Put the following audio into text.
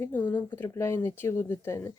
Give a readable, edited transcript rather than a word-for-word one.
Відповідно, воно потрапляє на тіло дитини.